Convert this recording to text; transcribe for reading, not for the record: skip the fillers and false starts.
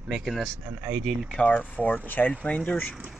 making this an ideal car for childminders.